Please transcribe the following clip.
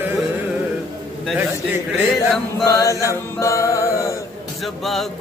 دشت کړې لمبا لمبا زبا.